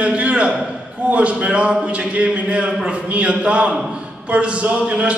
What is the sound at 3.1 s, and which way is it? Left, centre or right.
A man's voice, right.